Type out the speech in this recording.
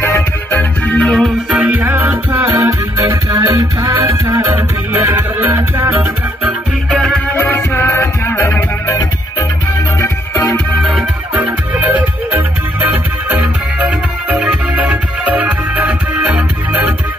Sio siapa ingin cari pacar, biarlah janda, nikahlah segala.